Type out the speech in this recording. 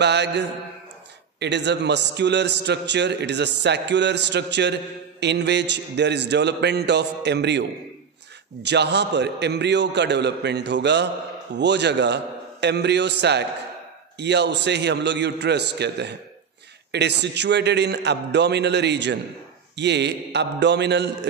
Bag, it is a muscular structure, it is a saccular structure in which there is development of embryo. जहां पर embryo का development होगा वो जगह embryo sac या उसे ही हम लोग यूट्रस कहते हैं। It is situated in abdominal region. ये एब्डोमिनल